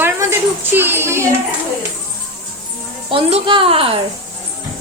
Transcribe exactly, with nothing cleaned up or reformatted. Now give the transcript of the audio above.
মধ্যে ঢুকছি, অন্ধকার।